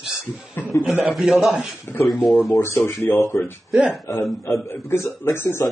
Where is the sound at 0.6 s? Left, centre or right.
Left.